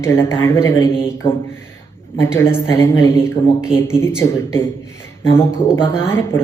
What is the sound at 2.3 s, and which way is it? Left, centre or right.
A man's voice, centre.